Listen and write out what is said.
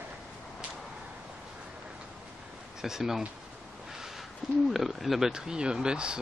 C'est assez marrant. Ouh, la batterie baisse.